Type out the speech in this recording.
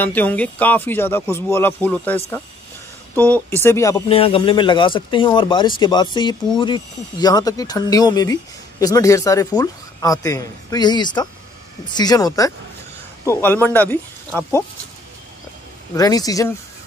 जानते होंगे, काफ़ी ज़्यादा खुशबू वाला फूल होता है इसका। तो इसे भी आप अपने यहाँ गमले में लगा सकते हैं और बारिश के बाद से ये पूरी यहाँ तक कि ठंडियों में भी इसमें ढेर सारे फूल आते हैं। तो यही इसका सीजन होता है। तो अलमंडा भी आपको रेनी सीजन